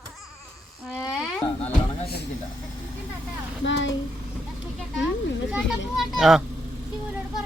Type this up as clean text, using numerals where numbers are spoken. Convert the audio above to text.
നല്ലോണം കാറ്റടിക്കില്ല. ബൈ. ആ.